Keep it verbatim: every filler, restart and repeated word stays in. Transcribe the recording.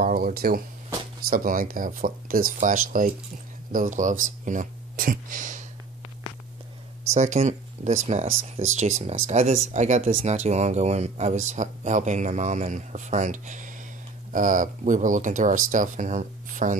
Bottle or two, something like that. This flashlight, those gloves, you know. Second, this mask, this Jason mask. I this I got this not too long ago when I was helping my mom and her friend. Uh, we were looking through our stuff, and her friend.